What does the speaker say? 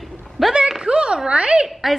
But they're cool, right? I